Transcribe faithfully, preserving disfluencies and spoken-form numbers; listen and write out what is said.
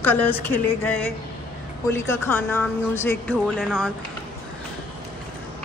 Colours खेले गए, होली का खाना, music, dhol and all.